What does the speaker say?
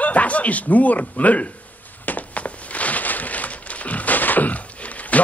Das ist nur Müll.